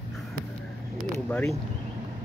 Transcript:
Hey, little buddy.